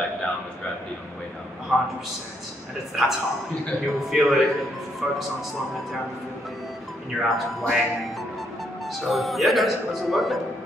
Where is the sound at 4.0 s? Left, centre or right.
Centre.